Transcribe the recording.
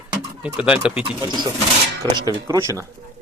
І педалька PTT. Бачу, що кришка відкручена.